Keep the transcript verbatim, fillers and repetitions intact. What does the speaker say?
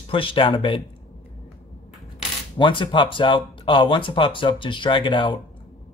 Push down a bit. Once it pops out, uh, once it pops up, just drag it out.